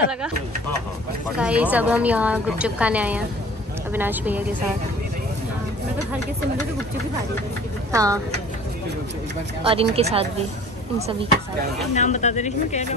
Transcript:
लगा। गाइस अब हम यहाँ गुपचुप खाने आए हैं अविनाश भैया के साथ। मैं तो हर किसी से मिलूँ तो गुपचुप ही खा रही हूँ। हाँ, और इनके साथ भी, इन सभी के साथ। नाम बता दे रही हूँ।